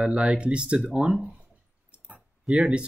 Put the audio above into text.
Like listed on here,